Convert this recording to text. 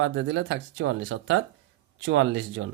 বাদ দিয়ে দিলে থাকছে 44, অর্থাৎ 44 জন।